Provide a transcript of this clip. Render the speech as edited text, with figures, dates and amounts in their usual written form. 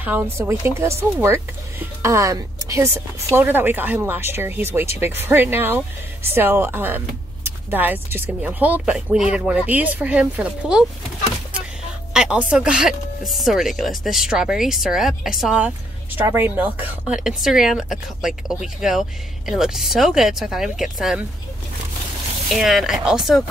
Pounds, so we think this will work. His floater that we got him last year, he's way too big for it now, so that is just gonna be on hold, but we needed one of these for him for the pool. I also got, this is so ridiculous, this strawberry syrup. I saw strawberry milk on Instagram like a week ago, and it looked so good, so I thought I would get some. And I also